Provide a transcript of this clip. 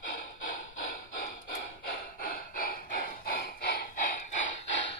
(no speech)